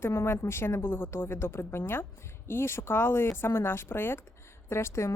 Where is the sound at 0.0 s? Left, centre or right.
Left.